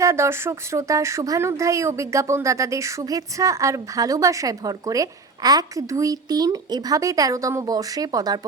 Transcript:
দর্শক, শ্রোতা, শুভানুধ্যায়ী ও বিজ্ঞাপনদাতাদের শুভেচ্ছা আর ভালোবাসায় ভর করে 1, 2, 3 এভাবে 13তম বর্ষে পদার্পণ।